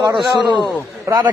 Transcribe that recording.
আবারও শুরু। রাধা।